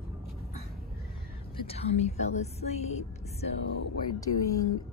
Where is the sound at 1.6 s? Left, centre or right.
Centre.